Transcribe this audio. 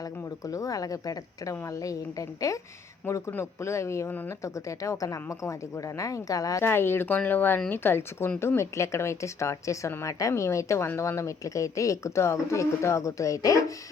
అలాగే ముడుకులు అలాగే పెట్టడం వల్ల ఏంటంటే ముడుకు నొప్పులు అవి ఏమైనా ఉన్నా తగ్గుతాయట, ఒక నమ్మకం అది కూడా. ఇంకా అలాగా ఏడుకొండల వారిని తలుచుకుంటూ మెట్లు ఎక్కడం అయితే స్టార్ట్ చేసాం అనమాట. మేమైతే 100 100 మెట్లకైతే ఎక్కుతూ ఆగుతూ ఎక్కుతూ ఆగుతూ అయితే.